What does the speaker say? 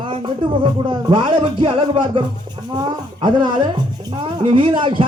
கெட்டு போக கூடாது. வாழ வச்சு அழகு பார்க்கணும். அதனால நீ வீணா.